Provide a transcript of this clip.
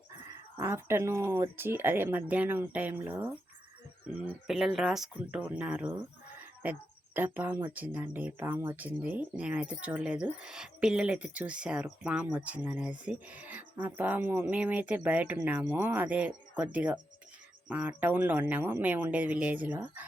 Afternoon వచ్చి అదే మధ్యాహ్నం టైంలో పిల్లలు రాసుకుంటూ ఉన్నారు. పెద్ద పాము వచ్చిందండి. పాము వచ్చింది. నేనైతే చూడలేదు, పిల్లలైతే చూశారు పాము వచ్చిందనేసి. ఆ పాము మేమైతే బయట ఉన్నాము, అదే కొద్దిగా టౌన్లో ఉన్నాము, మేము ఉండేది విలేజ్లో.